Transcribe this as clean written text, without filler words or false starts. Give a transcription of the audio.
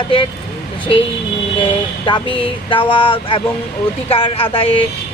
সেই দাবি দেওয়া এবং অধিকার আদায়ে।